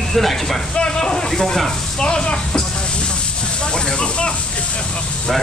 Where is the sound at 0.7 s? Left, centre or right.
Left.